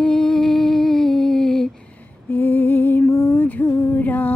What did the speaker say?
এই মধুরা।